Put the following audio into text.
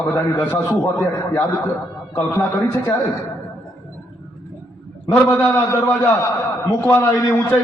બધાની દશા શું હોત, યાદ કલ્પના કરી છે ક્યારે? નર્મદાના દરવાજા મૂકવાના, એની ઊંચાઈ.